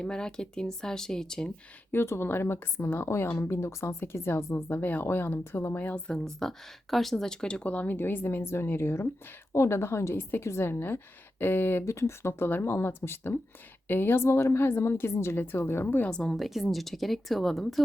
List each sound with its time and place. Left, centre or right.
0.0 s speech: centre
1.9 s a woman's voice: left
6.1 s a woman's voice: centre; by 11.9 s left
11.9 s a woman's voice: left
16.0 s speech: centre
16.4 s a woman's voice: centre